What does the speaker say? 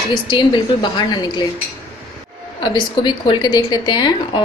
ये स्टीम बिल्कुल बाहर ना निकले। अब इसको भी खोल के देख लेते हैं।